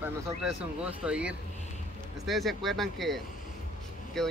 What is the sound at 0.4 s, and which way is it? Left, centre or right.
Speech, centre.